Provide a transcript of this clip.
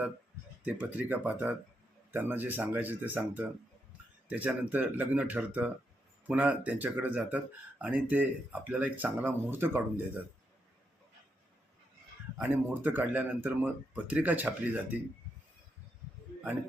ते पत्रिका पाहतात, त्यांना जे सांगायचं ते सांगतं. त्याच्यानंतर लग्न ठरतं, पुन्हा त्यांच्याकडे जातात आणि ते आपल्याला एक चांगला मुहूर्त काढून देतात. आणि मुहूर्त काढल्यानंतर मग पत्रिका छापली जाते आणि.